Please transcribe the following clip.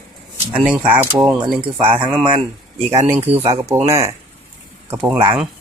อันนึงฝากระโปรง อันนึงคือฝาถังน้ำมัน อีกอันนึงคือฝากระโปรงหน้า กระโปรงหลัง